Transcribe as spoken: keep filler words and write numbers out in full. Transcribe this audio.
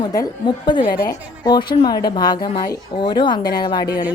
മുതൽ മുപ്പത് വരെ പോഷൻ മാഹയുടെ ഭാഗമായി ഓരോ അംഗനവാടികളിലും.